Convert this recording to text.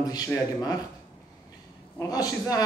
sich schwer gemacht. Und Rashi sagt,